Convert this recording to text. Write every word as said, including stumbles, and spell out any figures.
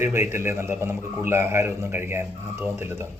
Plate അല്ലേ നല്ലത്. അപ്പം നമുക്ക് കൂടുതൽ ആഹാരമൊന്നും കഴിക്കാൻ തോന്നത്തില്ലല്ലോ.